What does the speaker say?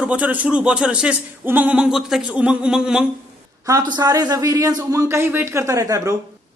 বছরের শুরু, বছরের শেষ, उमंग उमंग করতে থাকিস, उमंग उमंग उमंग। हाँ, तो सारे ज़वेरियंस उमंग का ही वेट करता रहता है ब्रो।